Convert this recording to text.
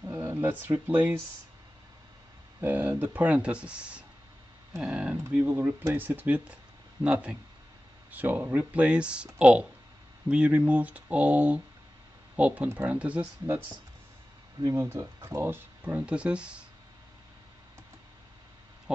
Let's replace the parenthesis, and we will replace it with nothing. So replace all. We removed all open parentheses. Let's remove the close parenthesis.